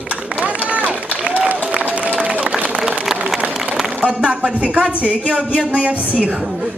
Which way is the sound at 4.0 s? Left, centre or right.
Right.